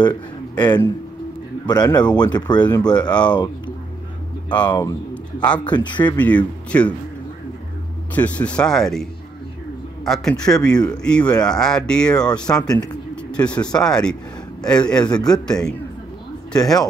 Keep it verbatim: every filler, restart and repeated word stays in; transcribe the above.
And but I never went to prison. But uh, um, I've contributed to to society. I contribute even an idea or something to society as, as a good thing to help.